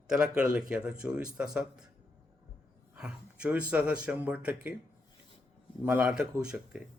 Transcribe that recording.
त्याला कळलं की आता 24 तासात, हा 24 तासात 100% मला अटक होऊ शकते.